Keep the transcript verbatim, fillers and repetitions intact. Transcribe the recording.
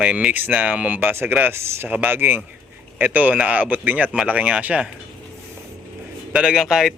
May mix na Mombasa grass tsaka baging. Ito, naaabot din niya at malaki nga siya. Talagang kahit